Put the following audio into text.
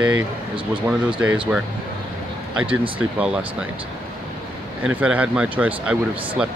Today was one of those days where I didn't sleep well last night. And if I had had my choice, I would have slept.